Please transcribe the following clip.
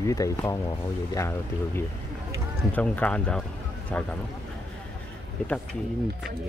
魚地方喎，可以啲喺度釣魚。咁中間就係咁咯，幾得意子。